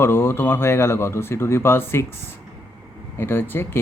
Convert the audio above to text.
করো, তোমার হয়ে গেল কত? C to the power six. এটা হচ্ছে কে।